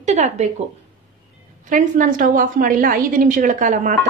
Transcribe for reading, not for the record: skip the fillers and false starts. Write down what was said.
ಮೆತ್ತಗಾಗಬೇಕು. Friends, ನಾನು stove off ಮಾಡಿಲ್ಲ, 5 ನಿಮಿಷಗಳ ಕಾಲ ಮಾತ್ರ.